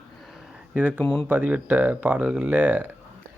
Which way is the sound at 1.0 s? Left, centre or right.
Centre.